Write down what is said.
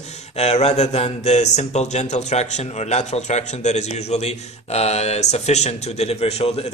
rather than the simple gentle traction or lateral traction that is usually sufficient to deliver